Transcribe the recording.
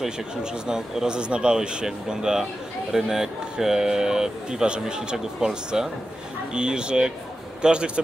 Jak już rozeznawałeś się, jak wygląda rynek piwa rzemieślniczego w Polsce i że każdy chce.